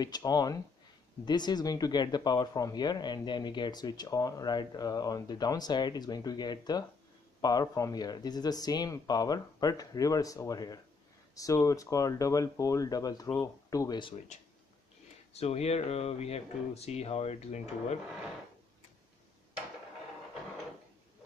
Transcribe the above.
Switch on, this is going to get the power from here, and then we get switch on right on the downside is going to get the power from here. This is the same power but reverse over here. So it's called double pole double throw two-way switch. So here we have to see how it's going to work.